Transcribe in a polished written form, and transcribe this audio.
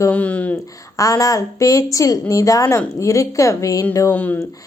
ஆனால் பேச்சில் நிதானம் இருக்க வேண்டும்.